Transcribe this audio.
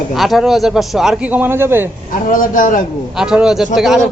18,500। আর কি কমানো যাবে? 18,000 টাকা রাখবো। 18,000 টাকা। আর।